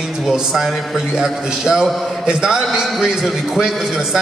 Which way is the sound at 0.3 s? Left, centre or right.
Centre.